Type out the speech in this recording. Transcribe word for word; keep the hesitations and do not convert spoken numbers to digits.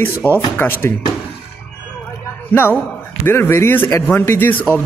Of casting. Now there are various advantages of